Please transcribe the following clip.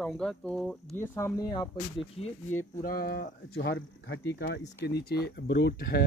आऊँगा तो ये सामने आप देखिए, ये पूरा चौहार घाटी का इसके नीचे बरोट है।